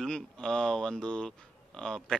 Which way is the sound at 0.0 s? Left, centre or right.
Centre.